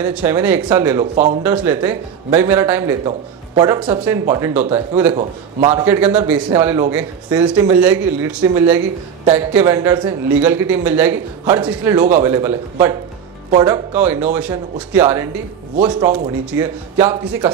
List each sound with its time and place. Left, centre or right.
0.0 s a man's voice: centre
1.1 s speech: centre
1.4 s a man's voice: centre
13.6 s a man's voice: centre
15.7 s a man's voice: centre